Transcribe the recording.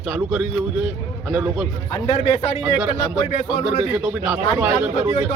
ચાલુ કરી દેવું જોઈએ અને લોકો અંદર બેસાડીને 1 કલાક કોઈ બેસવાનું નથી. અંદર બેસે તો બી નાસ્તાનું આયોજન કરવું જોઈએ.